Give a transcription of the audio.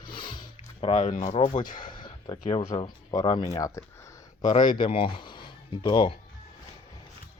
Правильно робить, таке вже пора міняти. Перейдемо до.